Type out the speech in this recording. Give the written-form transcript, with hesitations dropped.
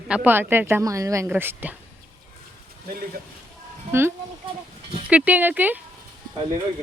ആ പാട്ട് കേട്ടാ മാനു ഭയങ്കര ഇഷ്ടമാണ്. കിട്ടിയ നിങ്ങൾക്ക്?